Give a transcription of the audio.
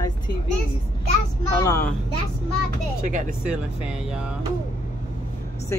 Nice TVs. That's my. Hold on. That's my bed. Check out the ceiling fan, y'all. See.